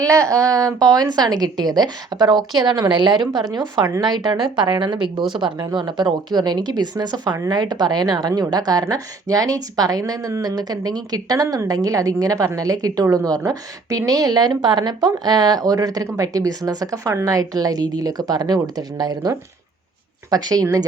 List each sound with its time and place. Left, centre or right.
0.0 s a woman's voice: right
8.4 s a woman's voice: right
8.9 s a woman's voice: right
11.4 s a woman's voice: right
11.7 s a woman's voice: right
20.3 s a woman's voice: right